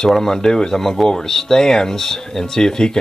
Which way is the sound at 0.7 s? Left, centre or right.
Centre.